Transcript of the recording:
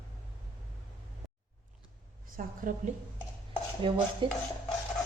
साखर आपली व्यवस्थित.